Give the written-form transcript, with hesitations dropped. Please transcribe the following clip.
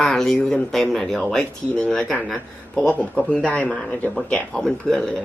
รีวิวเต็มๆเนี่ยเดี๋ยวเอาไว้อีกทีนึงแล้วกันนะ เพราะว่าผมก็เพิ่งได้มานะ เดี๋ยวมาแกะพร้อมเพื่อนๆเลย